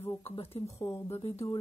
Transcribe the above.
בתמחור, בבידול.